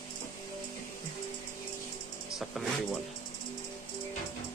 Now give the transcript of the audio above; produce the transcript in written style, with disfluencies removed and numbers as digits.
Exactamente igual.